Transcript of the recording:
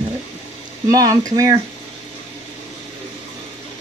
Mom, come here.